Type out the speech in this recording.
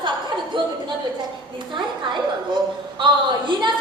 സർക്കാർ ഉദ്യോഗം കിട്ടുക വെച്ചാൽ നിസ്സാര കാര്യമാണ്. ആ.